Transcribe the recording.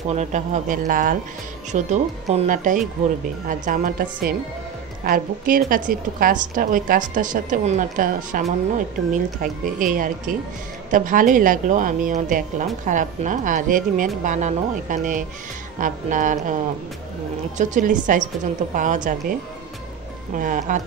কোনোটা হবে লাল, শুধু ওড়নাটাই ঘুরবে আর জামাটা সেম। আর বুকের কাছে একটু কাজটা, ওই কাজটার সাথে ওড়নাটা সামান্য একটু মিল থাকবে, এই আর কি। তা ভালোই লাগলো, আমিও দেখলাম, খারাপ না। আর রেডিমেড বানানো, এখানে আপনার 44 সাইজ পর্যন্ত পাওয়া যাবে। আর।